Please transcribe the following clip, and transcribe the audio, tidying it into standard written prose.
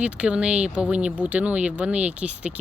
Квітки в неї повинні бути, ну і вони якісь такі.